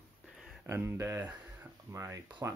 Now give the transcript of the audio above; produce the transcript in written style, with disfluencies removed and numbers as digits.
And my plant.